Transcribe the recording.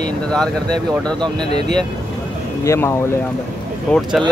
इंतज़ार करते हैं, अभी ऑर्डर तो हमने दे दिया। ये माहौल है यहाँ पे, रोड चल।